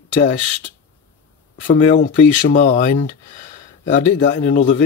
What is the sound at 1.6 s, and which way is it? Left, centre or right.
Speech, centre.